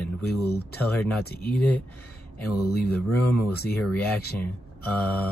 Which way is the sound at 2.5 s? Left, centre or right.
Left.